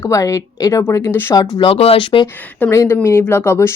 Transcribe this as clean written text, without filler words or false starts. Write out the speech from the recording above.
আর এটার উপরে কিন্তু শর্ট ভ্লগও আসবে, তোমরা কিন্তু মিনি ভ্লগ অবশ্যই।